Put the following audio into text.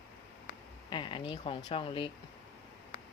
อันนี้ของช่องเล็ก